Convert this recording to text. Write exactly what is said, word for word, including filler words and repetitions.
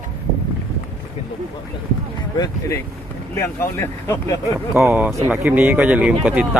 เป็นลม เว้ยไอ้เด็กเรื่องเขาเรื่องเขาเรื่อง ก็สำหรับคลิปนี้ก็อย่าลืมกดติดตาม